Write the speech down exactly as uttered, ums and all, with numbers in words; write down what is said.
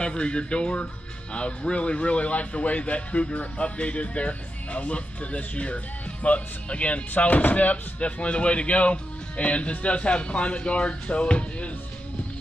Cover your door. I really, really like the way that Cougar updated their uh, look to this year. But again, solid steps, definitely the way to go. And this does have a climate guard, so it is.